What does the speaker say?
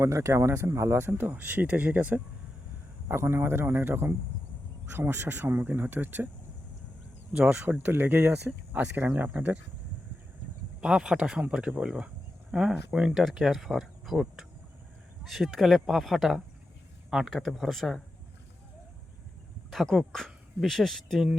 বন্ধুরা কেমন আছেন? ভালো আছেন তো? শীত এসে গেছে, এখন আমাদের অনেক রকম সমস্যার সম্মুখীন হতে হচ্ছে। জ্বর সর্দি তো লেগেই আছে। আজকের আমি আপনাদের পা ফাটা সম্পর্কে বলবো। হ্যাঁ, winter care for foot. শীতকালে পা ফাটা আটকাতে ভরসা থাকুক। বিশেষ তিন।